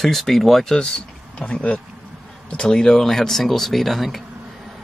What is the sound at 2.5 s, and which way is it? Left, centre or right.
Speech, centre.